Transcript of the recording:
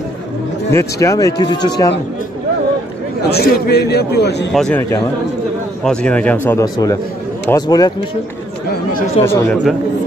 Nechi kam? 200-300 kammi? 3-4 bering deyapti yo'q. Ozgina kami? Ozgina kam savdosi bo'lyapti. Hozir bo'lyaptimi shu? Ha, savdosi bo'lyapti.